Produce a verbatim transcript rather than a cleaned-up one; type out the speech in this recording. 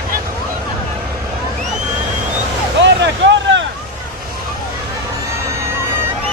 ¡Corre, corre!